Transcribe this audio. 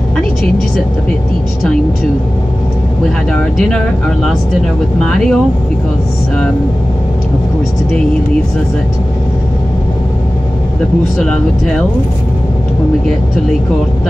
And he changes it a bit each time too. We had our dinner, our last dinner with Mario, because of course today he leaves us at the Bussola Hotel when we get to Lake Orta.